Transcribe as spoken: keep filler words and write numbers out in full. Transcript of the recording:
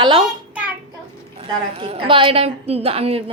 চালাও। দাঁড়া, কেক। বা এটা আমি আমি।